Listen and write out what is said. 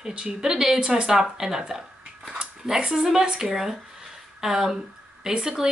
Itchy, but it did, so I stopped, and that's it. Next is the mascara. Basically,